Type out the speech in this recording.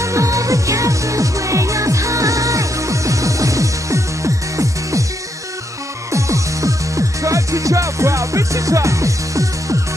All the castles way up high. Time to jump round, mix it up.